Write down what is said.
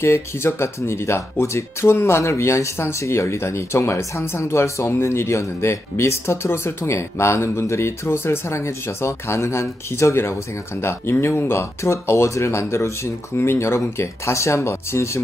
기적 같은 일이다. 오직 트롯만을 위한 시상식이 열리다니 정말 상상도 할 수 없는 일이었는데 미스터 트롯을 통해 많은 분들이 트롯을 사랑해주셔서 가능한 기적이라고 생각한다. 임영웅과 트롯 어워즈를 만들어주신 국민 여러분께 다시 한번 진심.